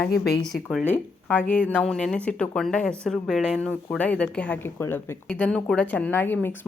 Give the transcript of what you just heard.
ಬೇಯಿಸಿಕೊಳ್ಳಿ. ಹಾಗೆ ನಾವು ನೆನೆಸಿಟ್ಟುಕೊಂಡ ಹೆಸರು ಬೇಳೆಯನ್ನು ಕೂಡ ಇದಕ್ಕೆ ಹಾಕಿಕೊಳ್ಳಬೇಕು. ಇದನ್ನು ಕೂಡ ಚೆನ್ನಾಗಿ ಮಿಕ್ಸ್.